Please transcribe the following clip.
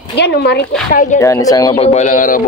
Yan, umariko tayo dyan. Yan, isang mapagpalang araw po.